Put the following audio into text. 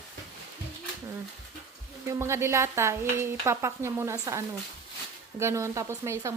Yung mga dilata, ipapak niya muna sa ano. Ganon. Tapos may isang